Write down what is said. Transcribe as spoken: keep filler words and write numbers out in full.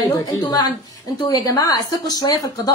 أكيد. انتوا ما عند... انتوا يا جماعة ثقوا شوية في القضاء.